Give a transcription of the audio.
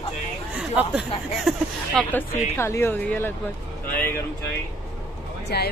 अब तो सीट खाली हो गई है लगभग। चाय गरम चाय। चाय।